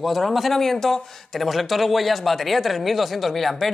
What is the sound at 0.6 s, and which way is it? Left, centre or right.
Speech, centre.